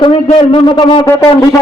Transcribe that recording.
শ্রমিকদের ন্যূনতম বেতন।